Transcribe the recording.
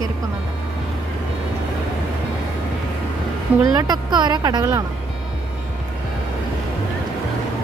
കയറി പോകുന്നുണ്ട്. മുകളിലോട്ടൊക്കെ ഓരോ കടകളാണ്.